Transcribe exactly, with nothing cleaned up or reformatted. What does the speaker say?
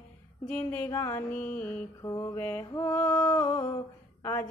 जिंदगानी खोवे हो। आज।